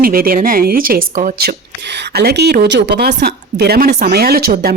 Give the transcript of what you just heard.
నివేదన అనేది చేసుకోవచ్చు. అలాగే ఈ రోజు ఉపవాస విరమణ సమయాలు చూద్దాం.